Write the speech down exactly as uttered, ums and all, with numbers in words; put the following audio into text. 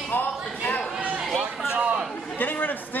Off the couch. Walk the dog. Getting rid of stink.